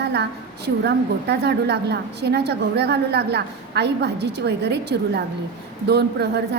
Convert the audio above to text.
झाला. शिवराम गोठा झाडू लागला, शेणाच्या गौऱ्या घालू लागला. आई भाजी वगैरे चिरू लागली. दोन प्रहर.